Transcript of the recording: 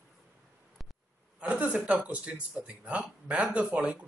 அடுத்த set of questions பார்த்தீங்கன்னா, match the following.